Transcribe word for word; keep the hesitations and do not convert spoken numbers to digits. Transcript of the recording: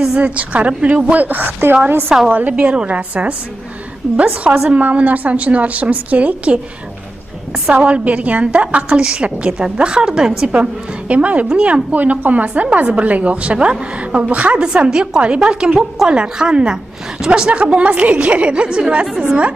Chiqarib, любой ixtiyoriy savolni beraverasiz. Biz hozir mana bu narsani tushunib olishimiz kerakki, savol berganda aql ishlab ketadida har doim, типа, e mayli, buni ham ko'ngli qolmasin, ba'zi birlarga o'xshab, ha desam dey qolay, balkim bo'lib qolar hanna. Mana shunaqa bo'lmasligi kerakda, tushunyapsizmi?